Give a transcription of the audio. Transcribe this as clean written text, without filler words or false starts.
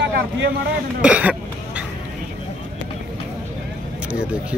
ये देखिए।